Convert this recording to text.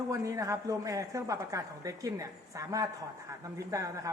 ทุกวันนี้นะครับ room air เครื่องปรับอากาศของ Daikin เนี่ยสามารถถอดฐานน้ำทิ้งได้แล้วนะครับ